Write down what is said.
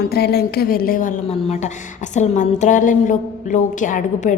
మంత్రాలయంకే వెళ్ళే వాళ్ళం అనమాట. అసలు మంత్రాలయంలోకి అడుగు.